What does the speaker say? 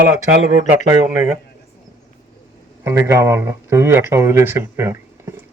చాలా రోడ్లు అట్లాగే ఉన్నాయిగా అన్ని గ్రామాల్లో తవ్వి అట్లా వదిలేసి వెళ్ళిపోయారు.